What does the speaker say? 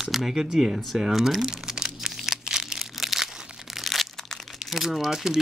Mega Diancie on there. Everyone watching, be